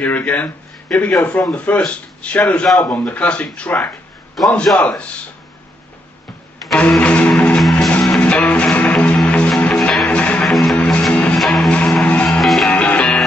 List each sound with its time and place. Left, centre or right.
0.0 s speech: centre
6.7 s music: centre
10.0 s music: centre
10.5 s music: centre
11.3 s music: centre
11.7 s music: centre
12.3 s music: centre
12.6 s music: centre